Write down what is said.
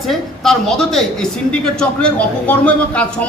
তার মদতেই এই সিন্ডিকেট চক্রের অপকর্ম এবং কাজ।